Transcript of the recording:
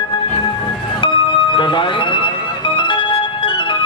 तो लाइन।